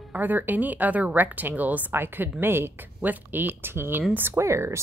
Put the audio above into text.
Are there any other rectangles I could make with 18 squares?